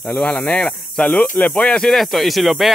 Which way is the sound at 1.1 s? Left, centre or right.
Left.